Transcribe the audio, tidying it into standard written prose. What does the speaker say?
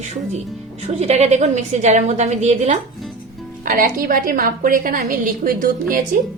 সুজিটাকে দেখুন মিক্সির জারের মধ্যে আমি দিয়ে দিলাম। আর একই বাটির মাপ করে এখানে আমি লিকুইড দুধ নিয়েছি।